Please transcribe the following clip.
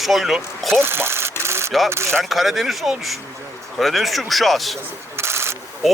Soylu, korkma. Ya sen Karadeniz oğlusun. Karadeniz uşağısın.